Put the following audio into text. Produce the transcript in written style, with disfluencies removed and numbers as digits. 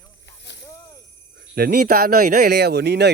แล้วนี่ตาหน่อยหน่อยแล้วบ่นี่หน่อย